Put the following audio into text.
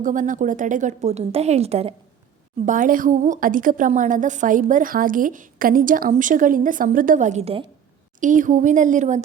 ರೋಗವನ್ನು ಕೂಡ ತಡೆಗಟ್ಬೋದು ಅಂತ ಹೇಳ್ತಾರೆ. ಬಾಳೆ ಹೂವು ಅಧಿಕ ಪ್ರಮಾಣದ ಫೈಬರ್ ಹಾಗೆ ಖನಿಜ ಅಂಶಗಳಿಂದ ಸಮೃದ್ಧವಾಗಿದೆ. ಈ ಹೂವಿನಲ್ಲಿರುವಂಥ.